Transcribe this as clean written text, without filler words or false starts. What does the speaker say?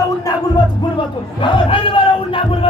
እና ጉልበቱ ጉልበቱን እንበለውና ጉልበቱ።